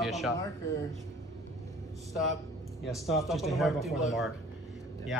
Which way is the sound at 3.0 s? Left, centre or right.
Centre.